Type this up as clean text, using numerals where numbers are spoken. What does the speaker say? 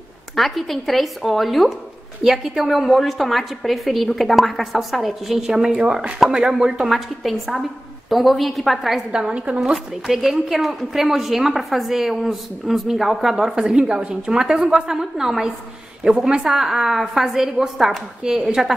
Aqui tem 3 óleo. E aqui tem o meu molho de tomate preferido, que é da marca Salsaretti. Gente, é o melhor, acho que é o melhor molho de tomate que tem, sabe? Então, vou vir aqui pra trás do Danone, que eu não mostrei. Peguei um cremogema pra fazer uns mingau, que eu adoro fazer mingau, gente. O Matheus não gosta muito não, mas eu vou começar a fazer ele gostar, porque ele já tá